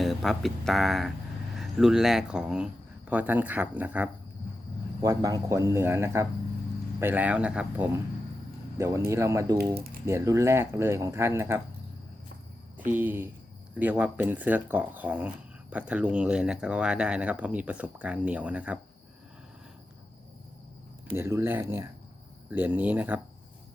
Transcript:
พระปิดตา รุ่นแรกของพ่อท่านขับนะครับ วัดบางขวนเหนือนะครับ ไปแล้วนะครับผม เดี๋ยววันนี้เรามาดูเหรียญรุ่นแรกเลยของท่านนะครับ ที่เรียกว่าเป็นเสื้อเกราะของพัทลุงเลยนะครับก็ว่าได้นะครับ เพราะมีประสบการณ์เหนียวนะครับ เหรียญรุ่นแรกเนี่ย เหรียญนี้นะครับ